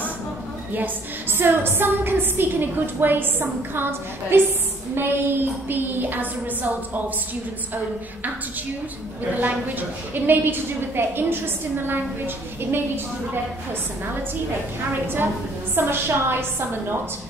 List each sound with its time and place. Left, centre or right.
1.4 s a woman's voice: right
9.3 s a woman's voice: right
15.7 s a woman's voice: right